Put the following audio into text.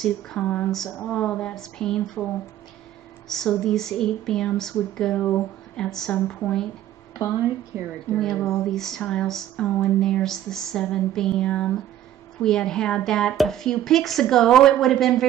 Sukongs. Oh, that's painful. So these 8 BAMs would go at some point. 5 characters. And we have all these tiles. Oh, and there's the 7 BAM. If we had had that a few picks ago, it would have been